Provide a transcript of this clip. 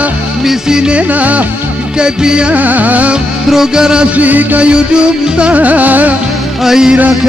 Mislinena kaj pijav droga raši kaj uljum da. A i rakha.